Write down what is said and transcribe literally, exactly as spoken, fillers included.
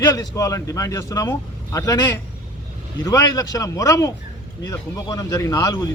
చర్యలు తీసుకోవాలని డిమాండ్ చేస్తున్నాము. అట్లనే ఇరవై ఐదు లక్షల మొరము మీద కుంభకోణం జరిగి నాలుగు.